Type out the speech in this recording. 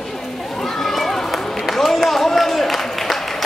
Bra Ina, håll där nu!